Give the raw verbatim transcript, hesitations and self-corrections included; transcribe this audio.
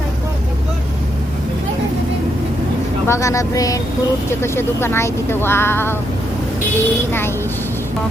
बघा ना फ्रेंड, फ्रूटचे कसे दुकान आहे तिथं. Wow, very nice.